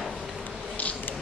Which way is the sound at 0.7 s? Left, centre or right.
Left.